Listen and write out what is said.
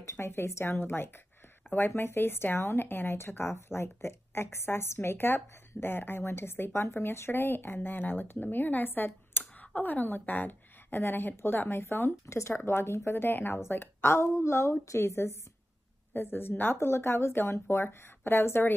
My face down with like, I wiped my face down and I took off like the excess makeup that I went to sleep on from yesterday. And then I looked in the mirror and I said, oh, I don't look bad. And then I had pulled out my phone to start vlogging for the day, and I was like, oh, Lord Jesus, this is not the look I was going for. But I was already